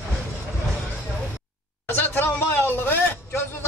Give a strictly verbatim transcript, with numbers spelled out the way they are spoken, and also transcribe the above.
Təzə tramvay aldığı, gözünüz.